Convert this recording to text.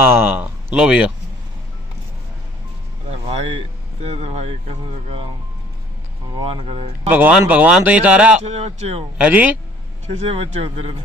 हाँ लो भैया। अरे भाई तेरे तो भाई कसम से कह रहा हूँ, भगवान करे। भगवान तो ये चाह रहा छह बच्चे हो। है जी, छह बच्चे हो तेरे।